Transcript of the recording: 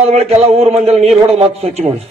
ಬಳಿಕ ಎಲ್ಲ ಊರು ಮಂದಿ ನೀರು ಹೊಡೆದು ಮತ್ತೆ ಸ್ವಚ್ಛ ಮಾಡಿ.